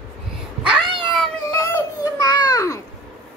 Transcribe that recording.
I am Lady Mad.